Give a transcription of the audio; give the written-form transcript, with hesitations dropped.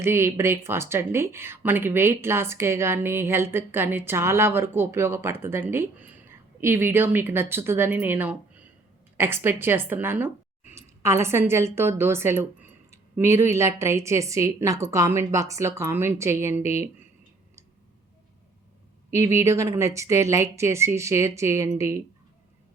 Breakfast అండి. మనకి wait లాస్కే కానీ హెల్త్కి కానీ చాలా వరకు ఉపయోగపడుతుందండి. ఈ వీడియో మీకు నచ్చుతుందని నేను ఎక్స్పెక్ట్ చేస్తున్నాను. అలసందలతో దోశలు మీరు ఇలా ట్రై చేసి నాకు కామెంట్ బాక్స్లో కామెంట్ చేయండి. ఈ వీడియో కనుక నచ్చితే లైక్ చేసి షేర్ చేయండి.